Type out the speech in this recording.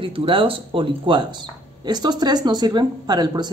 Triturados o licuados. Estos tres nos sirven para el proceso.